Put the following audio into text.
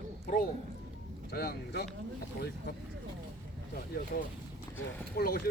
프로 자양자 가톨릭. 자, 이어서 뭐 올라오시.